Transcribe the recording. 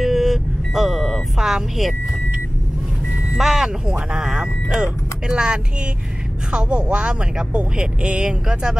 ฟาร์มเห็ด บ้านหัวน้ำเป็นร้านที่เขาบอกว่าเหมือนกับปลูกเห็ดเองก็จะ